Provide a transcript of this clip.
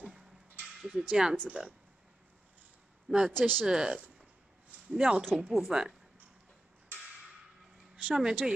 就是这样子的。那这是料桶部分，上面这一。